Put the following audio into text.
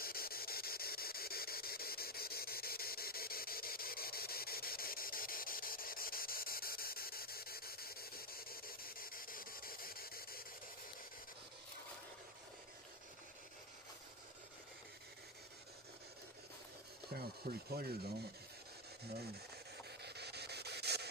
Sounds pretty clear, don't it? No.